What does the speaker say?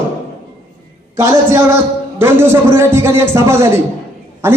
कालच या 2 दिवसापूर्वी या ठिकाणी एक सभा झाली आणि.